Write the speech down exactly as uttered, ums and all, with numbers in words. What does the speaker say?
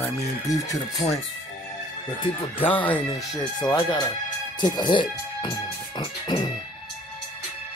I mean, beef to the point where people dying and shit, so I gotta take a hit.